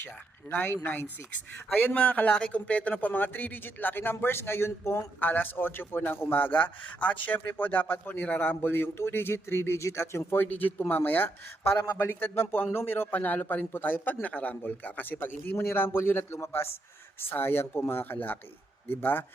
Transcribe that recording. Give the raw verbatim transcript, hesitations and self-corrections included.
Siya, nine nine six. Ayan mga kalaki, kompleto na po mga three-digit lucky numbers ngayon pong alas otso po ng umaga. At syempre po dapat po nirarambol yung two-digit, three-digit at yung four-digit po mamaya para mabaliktad man po ang numero, panalo pa rin po tayo pag nakarambol ka. Kasi pag hindi mo nirambol yun at lumabas, sayang po mga kalaki. Diba?